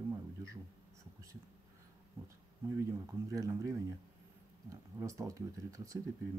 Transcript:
Поймаю, удержу в фокусе. Вот. Мы видим, как он в реальном времени расталкивает эритроциты,